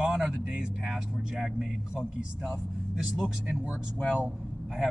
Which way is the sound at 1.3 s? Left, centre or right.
Centre.